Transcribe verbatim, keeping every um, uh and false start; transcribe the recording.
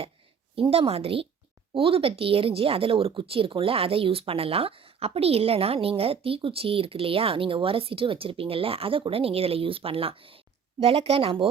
இந்த மாதிரி ஊதுபத்தி எரிஞ்சு அதில் ஒரு குச்சி இருக்கும்ல, அதை யூஸ் பண்ணலாம். அப்படி இல்லைன்னா நீங்கள் தீக்குச்சி இருக்கு இல்லையா, நீங்கள் உரசிட்டு வச்சுருப்பீங்கள்ல, அதை கூட நீங்கள் இதில் யூஸ் பண்ணலாம். விளக்கை நம்ம.